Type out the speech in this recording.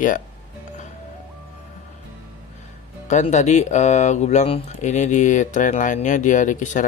Ya. Kan tadi gue bilang ini di trend line-nya dia di kisaran.